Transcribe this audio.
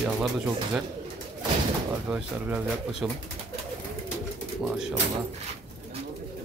Siyahlar da çok güzel. Arkadaşlar biraz yaklaşalım. Maşallah.